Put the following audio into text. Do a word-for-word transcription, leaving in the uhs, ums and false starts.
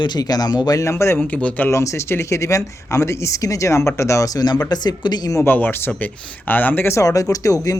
ঠিকানা, mobile number এবং কি বোরকার লং সাইজটি লিখে দিবেন। আমাদের স্ক্রিনে যে নাম্বারটা দেওয়া আছে, ওই নাম্বারটা সেভ করে ইমো বা হোয়াটসঅ্যাপে। আর আমাদের কাছে অর্ডার করতে অগ্রিম।